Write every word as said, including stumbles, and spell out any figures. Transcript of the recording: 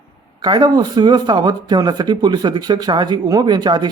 कायदा व सुव्यवस्था अबाधित ठेवण्यासाठी पोलीस अधीक्षक शहाजी उमप यांच्या आदेश.